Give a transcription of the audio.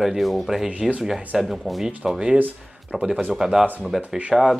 Ali o pré-registro, já recebe um convite, talvez, para poder fazer o cadastro no beta fechado.